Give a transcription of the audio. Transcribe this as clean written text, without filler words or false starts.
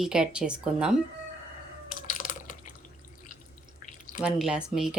Milk add చేసుకుందాం. 1 glass milk.